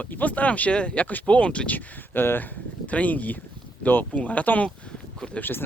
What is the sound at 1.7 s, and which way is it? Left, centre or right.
Speech, left.